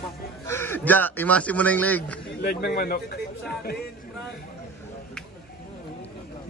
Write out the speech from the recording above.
Ja, imasi mo na yung leg. Leg ng manok.